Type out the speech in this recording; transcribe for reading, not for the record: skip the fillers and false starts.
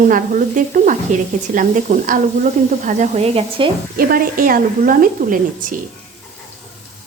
নুন আর হলুদ দিয়ে একটু মাখিয়ে রেখেছিলাম। দেখুন আলুগুলো কিন্তু ভাজা হয়ে গেছে। এবারে এই আলুগুলো আমি তুলে নিচ্ছি।